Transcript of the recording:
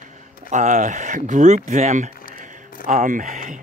Group them.